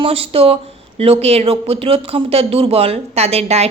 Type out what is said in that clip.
সমস্ত লোকের রোগ প্রতিরোধ ক্ষমতা দুর্বল, তাদের।